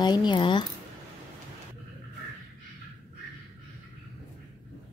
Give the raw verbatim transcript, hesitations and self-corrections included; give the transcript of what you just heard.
Lain ya.